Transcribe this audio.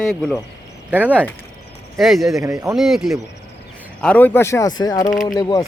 অনেকগুলো দেখা যায়, এই যে দেখেন, এই অনেক লেবু। আর ওই পাশে আছে আরও লেবু আছে।